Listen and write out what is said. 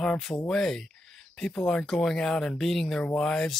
Harmful way. People aren't going out and beating their wives.